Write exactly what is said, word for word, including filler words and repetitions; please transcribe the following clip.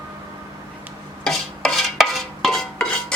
(no speech)